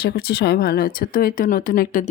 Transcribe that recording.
আশা করছি সবাই ভালো আছো। তো এই তো নতুন একটা।